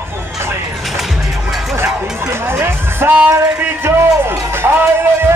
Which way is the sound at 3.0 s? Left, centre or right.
Centre.